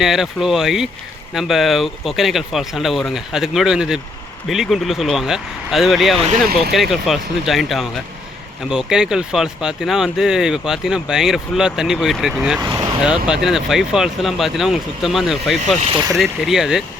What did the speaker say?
நேராக ஃப்ளோ ஆகி நம்ம ஒகேனக்கல் ஃபால்ஸ் ஆண்ட வருங்க. அதுக்கு முன்னாடி வந்து இது வெளிக்குண்டுன்னு சொல்லுவாங்க. அது வழியாக வந்து நம்ம ஒகேனக்கல் ஃபால்ஸ் வந்து ஜாயிண்ட் ஆவாங்க. நம்ம ஒகேனக்கல் ஃபால்ஸ் பார்த்தீங்கன்னா வந்து இப்போ பார்த்தீங்கன்னா பயங்கர ஃபுல்லாக தண்ணி போயிட்டுருக்குங்க. அதாவது பார்த்தீங்கன்னா இந்த 5 ஃபால்ஸ்லாம் பார்த்தீங்கன்னா உங்களுக்கு சுத்தமாக அந்த 5 ஃபால்ஸ் கொட்டுறதே தெரியாது.